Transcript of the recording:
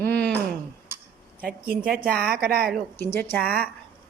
กินช้าๆก็ได้ลูกกินช้าๆ